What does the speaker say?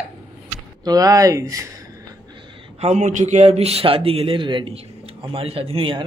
तो गाइस हम हो चुके हैं अभी शादी के लिए रेडी। हमारी शादी में यार।